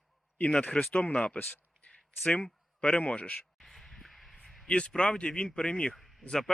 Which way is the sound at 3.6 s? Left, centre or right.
Centre.